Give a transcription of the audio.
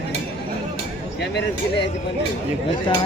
कॅमेरेच गेले याचे पण.